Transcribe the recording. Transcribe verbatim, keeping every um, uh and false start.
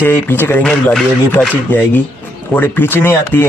पीछे करेंगे तो गाड़ी आगे पीछे जाएगी और ये पीछे नहीं आती है।